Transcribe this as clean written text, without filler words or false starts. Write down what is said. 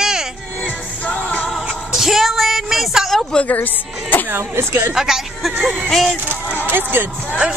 Killing me. So, oh, boogers. No, it's good. Okay. It's good.